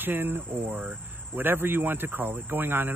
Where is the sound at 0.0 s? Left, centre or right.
Right.